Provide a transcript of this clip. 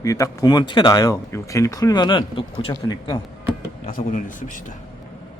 이게 딱 보면 티가 나요. 이거 괜히 풀면은 또 골치 아프니까 나사 고정제 씁시다.